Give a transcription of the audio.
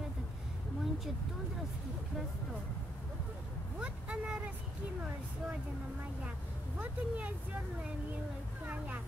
Этот мончетундровский простор. Вот она раскинулась, родина моя, вот они озерные милые края.